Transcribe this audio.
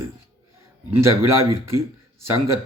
இந்த விழாவிற்கு சங்க.